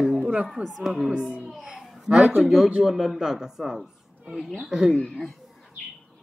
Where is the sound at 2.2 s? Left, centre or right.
Right.